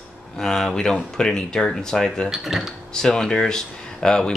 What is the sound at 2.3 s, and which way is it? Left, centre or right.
Speech, centre.